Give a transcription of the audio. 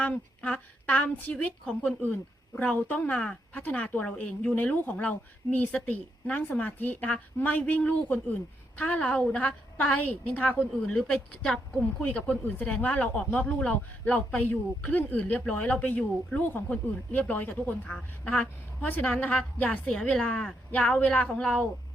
มนะคะตามชีวิตของคนอื่น เราต้องมาพัฒนาตัวเราเอง อยู่ในลู่ของเรามีสตินั่งสมาธินะคะไม่วิ่งลู่คนอื่น ถ้าเรานะคะไปนินทาคนอื่น หรือไปจับกลุ่มคุยกับคนอื่น แสดงว่าเราออกนอกลู่เราไปอยู่คลื่นอื่นเรียบร้อย เราไปอยู่ลู่ของคนอื่นเรียบร้อยค่ะทุกคนค่ะนะคะ เพราะฉะนั้นนะคะอย่าเสียเวลา อย่าเอาเวลาของเรา